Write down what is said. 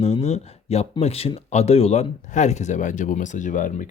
Yapmak için aday olan herkese bence bu mesajı vermek.